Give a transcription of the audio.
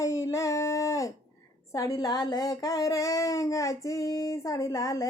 साडी लाल काय रंगाची, साडी लाल.